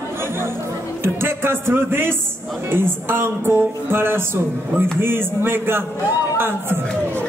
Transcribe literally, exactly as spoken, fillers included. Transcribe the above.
To take us through this is Uncle Pallaso with his mega anthem.